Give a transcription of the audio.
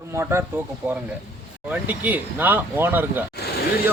Motor தூக்க போகிறேங்க. வண்டிக்கு நான் ஓனருங்க. வீடியோ.